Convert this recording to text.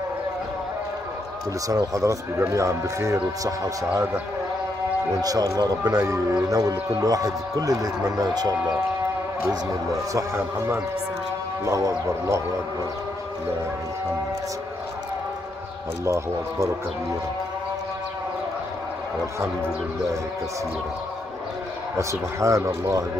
كل سنة وحضراتكم جميعا بخير وبصحة وسعادة، وإن شاء الله ربنا ينول لكل واحد كل اللي يتمناه إن شاء الله بإذن الله. صح يا محمد؟ صح. الله أكبر، الله أكبر، لله الحمد، الله أكبر كبيرا، والحمد لله كثيرا، وسبحان الله.